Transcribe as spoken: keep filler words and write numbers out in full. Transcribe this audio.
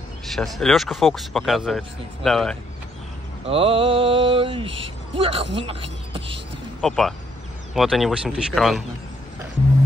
Сейчас. Лёшка фокус показывает. Давай. Опа. Вот они, восемь тысяч крон.